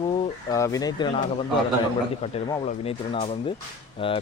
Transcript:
வினைத்திறனாக வந்து அதை பயன்படுத்தி கட்டணுமோ அவ்வளோ வினைத்திறனாக வந்து.